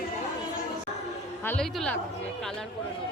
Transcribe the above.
ভালোই তো লাগছে, কালার করে নেবো।